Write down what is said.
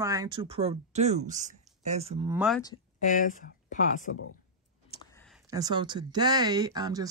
Trying to produce as much as possible. And so today I'm just